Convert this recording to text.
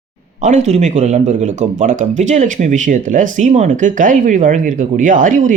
அனைத்து உரிமை குரல் நண்பர்களுக்கும் வணக்கம். விஜயலட்சுமி விஷயத்துல சீமானுக்கு கயல்விழி வழங்கியிருக்கக்கூடிய அறிவுரை.